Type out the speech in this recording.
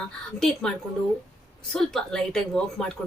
Intake ಮಾಡಿಕೊಂಡು, ಸ್ವಲ್ಪ ಲೈಟಾಗಿ ವಾಕ್ ಮಾಡಿಕೊಂಡು.